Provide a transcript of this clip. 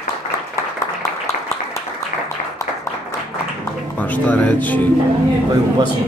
Pa šta reći?